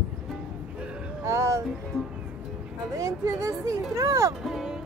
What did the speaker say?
Into the sea. Throw.